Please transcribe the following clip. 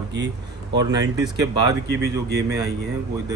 की और 90s के बाद की भी जो गेमें आई हैं वो इधर।